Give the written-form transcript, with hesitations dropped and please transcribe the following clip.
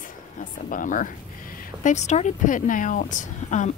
That's a bummer. They've started putting out